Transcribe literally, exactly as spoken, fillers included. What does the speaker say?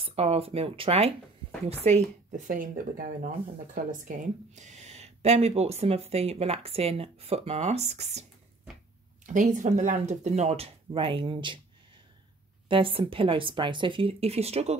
Of Milk Tray. You'll see the theme that we're going on and the colour scheme. Then we bought some of the relaxing foot masks. These are from the Land of the Nod range. There's some pillow spray. So if you if you struggle